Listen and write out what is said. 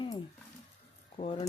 కూర.